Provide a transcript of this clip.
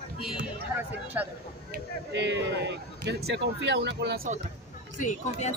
Y how do I say each other? Que se confía una con las otras. Sí, confianza.